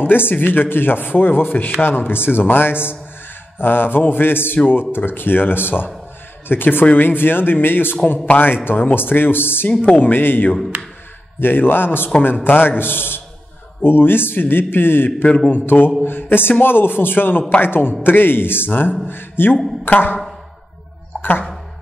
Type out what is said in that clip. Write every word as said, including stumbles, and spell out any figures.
Desse vídeo aqui já foi, eu vou fechar, não preciso mais. Ah, vamos ver esse outro aqui, olha só. Esse aqui foi o Enviando E-mails com Python. Eu mostrei o Simple Mail. E aí lá nos comentários, o Luiz Felipe perguntou: esse módulo funciona no Python três, né? E o K? K.